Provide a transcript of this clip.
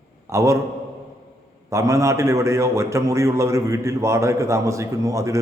അവർ തമിഴ്നാട്ടിലെവിടെയോ ഒറ്റമുറിയുള്ള ഒരു വീട്ടിൽ വാടകയ്ക്ക് താമസിക്കുന്നു. അതിലൊരു